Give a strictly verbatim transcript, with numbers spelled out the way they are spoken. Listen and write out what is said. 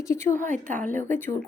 কিছু হয় তাহলে ওকে জোর।